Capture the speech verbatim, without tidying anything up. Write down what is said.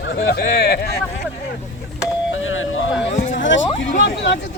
여기서 하나씩 드리면.